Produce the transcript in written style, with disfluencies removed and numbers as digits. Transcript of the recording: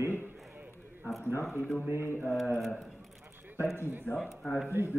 Un poulain est nommé Paltinza, un fils de